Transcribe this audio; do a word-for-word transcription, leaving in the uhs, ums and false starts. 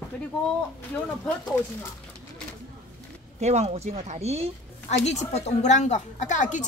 그리고 이거는 버터 오징어, 대왕 오징어 다리, 아기지포 동그란 거. 아까 아기.